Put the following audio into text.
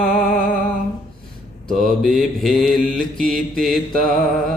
তবে ভেলকিতে তার।